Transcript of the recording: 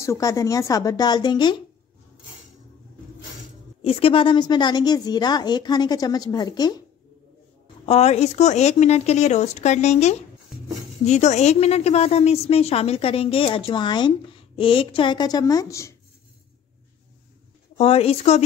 सूखा धनिया साबुत डाल देंगे। इसके बाद हम इसमें डालेंगे ज़ीरा 1 खाने का चम्मच भर के और इसको 1 मिनट के लिए रोस्ट कर लेंगे। जी तो 1 मिनट के बाद हम इसमें शामिल करेंगे अजवाइन 1 चाय का चम्मच और इसको भी।